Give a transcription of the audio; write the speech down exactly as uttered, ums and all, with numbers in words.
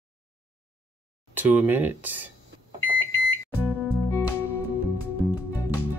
Two minutes.